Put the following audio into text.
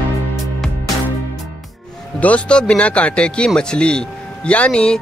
दोस्तों, बिना कांटे की मछली यानी